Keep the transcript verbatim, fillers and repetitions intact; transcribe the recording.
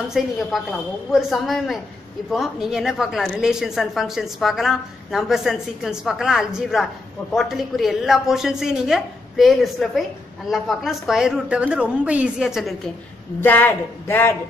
சம்ஸை நீங்கள் பார்க்கலாம். ஒவ்வொரு சமயமே இப்போ நீங்கள் என்ன பார்க்கலாம்? Relations and functions பார்க்கலாம், numbers and sequence பார்க்கலாம், அல்ஜீப்ரா குவார்டர்லிக்குரிய எல்லா போர்ஷன்ஸையும் நீங்கள் பிளேலிஸ்ட்டில் போய் நல்லா பார்க்கலாம். ஸ்கொயர் ரூட்டை வந்து ரொம்ப ஈஸியாக சொல்லியிருக்கேன். Date date.